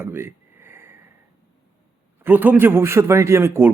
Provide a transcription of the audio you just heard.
থাকবে। প্রথম যে ভবিষ্যৎবাণীটি আমি করব।